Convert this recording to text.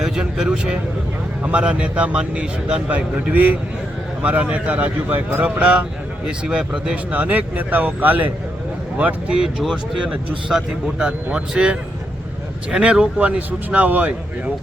આયોજન કર્યું છે. અમારા નેતા માનની ઈસુદાનભાઈ ગઢવી, અમારા નેતા રાજુભાઈ કરપડા, એ સિવાય પ્રદેશના અનેક નેતાઓ કાલે વટથી, જોશથી અને જુસ્સાથી બોટાદ પહોંચશે. જેને રોકવાની સૂચના હોય એ.